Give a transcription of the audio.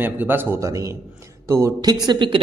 आपके पास होता नहीं है। तो ठीक से पिक।